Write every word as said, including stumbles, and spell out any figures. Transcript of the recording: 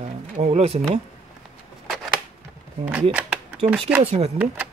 어, 올라와 있었네요. 어, 이게 좀 쉽게 닫히는 것 같은데?